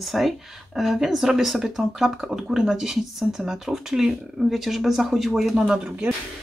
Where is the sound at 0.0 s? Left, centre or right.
Centre.